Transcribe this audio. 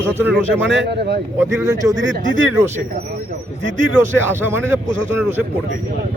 প্রশাসনের রোষে মানে অধীর রঞ্জন চৌধুরীর দিদির রোষে, দিদির রোষে আসা মানে যে প্রশাসনের রোষে পড়বে।